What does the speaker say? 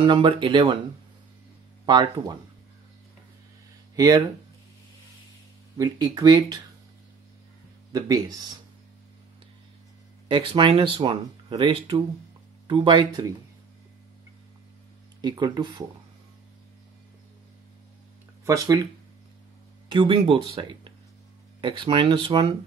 Number 11, part 1. Here we'll equate the base x minus 1 raised to 2 by 3 equal to 4. First we'll cubing both sides, x minus 1.